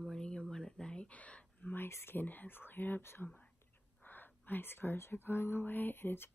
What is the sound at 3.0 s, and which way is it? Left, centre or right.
Speech, left.